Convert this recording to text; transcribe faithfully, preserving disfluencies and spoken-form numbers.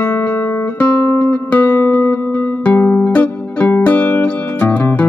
(no speech)